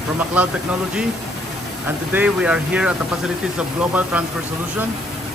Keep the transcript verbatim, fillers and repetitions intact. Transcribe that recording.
From McLeod Technology, and today we are here at the facilities of Global Transfer Solution.